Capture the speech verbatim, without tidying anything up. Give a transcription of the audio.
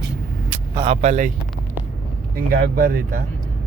ಪಾಪ ಲೈ, ಹಿಂಗಾಗ್ಬಾರ್ದಿತ್ತ.